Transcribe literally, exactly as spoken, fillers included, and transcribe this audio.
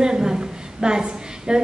Vaig.